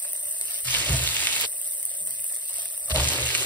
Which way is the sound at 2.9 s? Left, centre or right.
Centre.